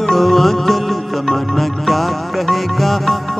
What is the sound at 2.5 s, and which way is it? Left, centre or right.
Music, centre.